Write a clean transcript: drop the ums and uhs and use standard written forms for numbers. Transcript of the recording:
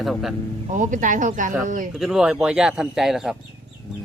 เท่ากัน โอ้เป็นตายเท่ากัน ครับ เลย ก็จนว่าบอยญาติทันใจแหละครับ